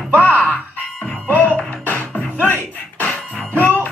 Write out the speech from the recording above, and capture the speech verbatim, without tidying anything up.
Five, four, three, two.